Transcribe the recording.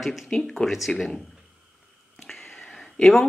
তিনি করেছিলেন। এবং